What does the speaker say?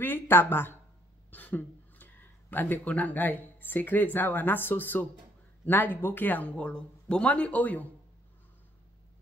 Taba. Bandeko na ngai, secret eza awa na soso na liboke ya ngolo. Bomoni oyo.